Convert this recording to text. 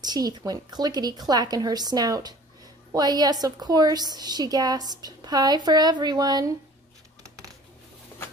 Teeth went clickety-clack in her snout. "Why, yes, of course," she gasped. "Pie for everyone."